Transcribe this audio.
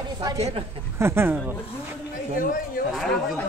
Chết rồi.